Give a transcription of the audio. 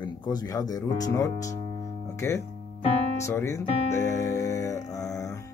Because we have the root note, okay, sorry, the